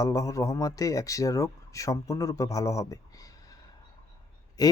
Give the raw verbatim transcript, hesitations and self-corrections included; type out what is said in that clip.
আল্লাহর রহমতে একশিরা রোগ সম্পূর্ণরূপে ভালো হবে। এই।